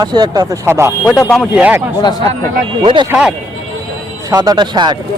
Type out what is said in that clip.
পাশে একটা আছে সাদা, ওইটার দাম কি এক? ওটা 60 টাকা। ওইটা 60, সাদাটা 60।